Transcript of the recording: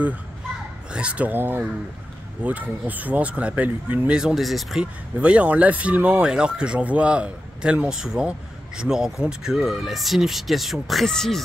Restaurants ou autres ont souvent ce qu'on appelle une maison des esprits. Mais vous voyez, en la filmant, et alors que j'en vois tellement souvent, je me rends compte que la signification précise